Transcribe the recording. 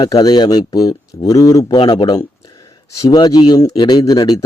கதை அமைப்பு, விறுவிறுப்பான படம். சிவாஜியும் இணைந்து நடித்த.